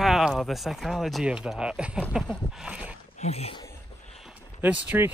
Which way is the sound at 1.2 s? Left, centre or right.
Centre.